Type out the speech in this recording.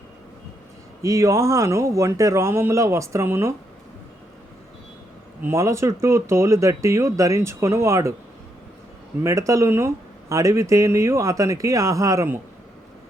ఈ యోహాను ఒంటె రోమముల వస్త్రమును మొల చుట్టూ తోలు దట్టియు ధరించుకొనువాడు. మిడతలును అడవి తేనెయు అతనికి ఆహారము.